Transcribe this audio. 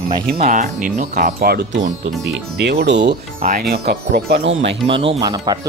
మహిమ నిన్ను కాపాడుతూ ఉంటుంది. దేవుడు ఆయన యొక్క కృపను మహిమను మన పట్ల